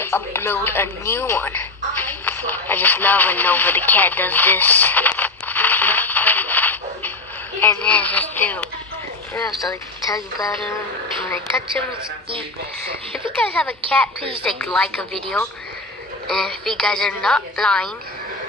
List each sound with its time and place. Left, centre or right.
0.0 s telephone: centre
7.6 s speech: centre
9.7 s speech: centre
13.6 s a woman's voice: centre
14.2 s a woman's voice: right
14.6 s a woman's voice: centre